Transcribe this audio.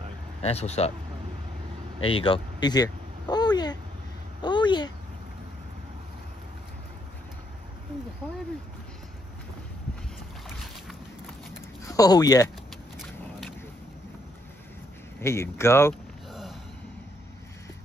That's what's up. There you go. He's here. Oh, yeah. Oh, yeah. He's a fighter. Oh, yeah. There you go.